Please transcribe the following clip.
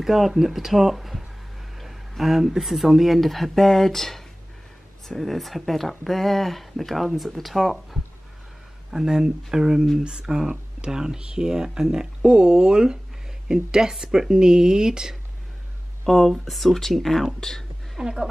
Garden at the top. This is on the end of her bed. So there's her bed up there, the garden's at the top, and then the rooms are down here, and they're all in desperate need of sorting out. And I got